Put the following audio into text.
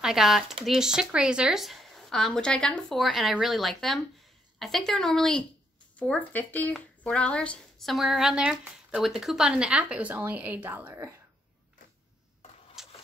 I got these Schick razors, which I'd gotten before, and I really like them. I think they're normally $4.50, $4, somewhere around there. But with the coupon in the app, it was only $1.